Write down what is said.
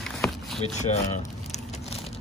Which